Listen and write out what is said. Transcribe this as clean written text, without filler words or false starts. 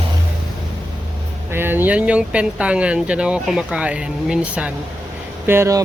Ayan, yan yung pentangan. Diyan ako kumakain minsan. Pero